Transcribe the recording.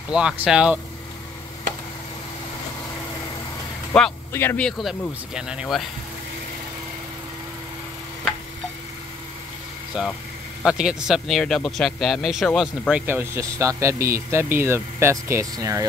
Blocks out. Well, we got a vehicle that moves again anyway. So, I'll have to get this up in the air, double check that. Make sure it wasn't the brake that was just stuck. That'd be the best case scenario.